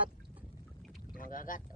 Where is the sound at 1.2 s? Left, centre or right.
Left.